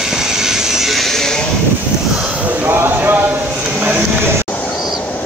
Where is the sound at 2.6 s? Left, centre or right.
Right.